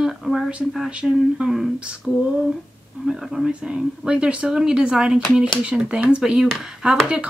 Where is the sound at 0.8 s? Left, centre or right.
Right.